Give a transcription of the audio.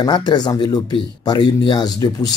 Très enveloppé par une nuage de poussière.